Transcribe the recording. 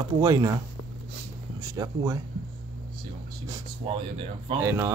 Step away now. Step away. She gonna swallow your damn phone. Hey, no,